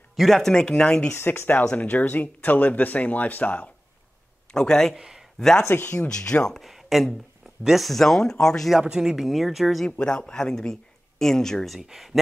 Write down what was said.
You'd have to make $96,000 in Jersey to live the same lifestyle. Okay? That's a huge jump. And this zone offers you the opportunity to be near Jersey without having to be in Jersey.